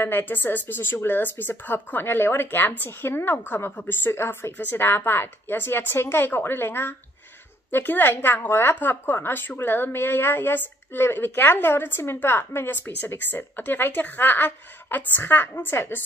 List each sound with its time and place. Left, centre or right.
0.0 s a woman's voice: left